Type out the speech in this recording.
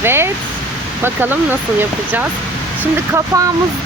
Evet. Bakalım nasıl yapacağız. Şimdi kapağımız.